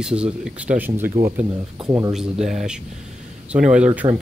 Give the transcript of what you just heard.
Pieces of extensions that go up in the corners of the dash. So anyway, they're trim.